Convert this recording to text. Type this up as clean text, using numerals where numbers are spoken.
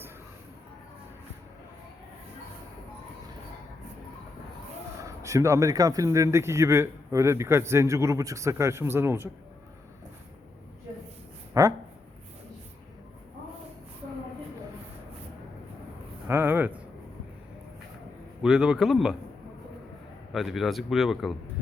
Şimdi Amerikan filmlerindeki gibi öyle birkaç zenci grubu çıksa karşımıza ne olacak? Ha? Ha evet. Buraya da bakalım mı? Hadi birazcık buraya bakalım.